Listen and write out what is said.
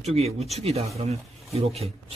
쪽이 우측이다 그러면 이렇게.